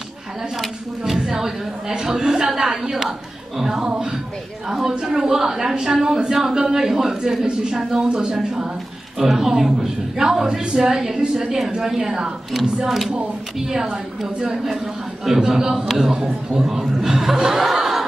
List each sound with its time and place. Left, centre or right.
0.6 s speech: centre
9.2 s speech: centre
17.4 s chuckle: centre